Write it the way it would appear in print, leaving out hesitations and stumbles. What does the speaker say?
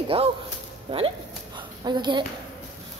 You go. You want it? Are you gonna get it?